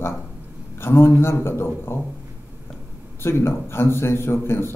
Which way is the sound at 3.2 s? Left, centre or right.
Left.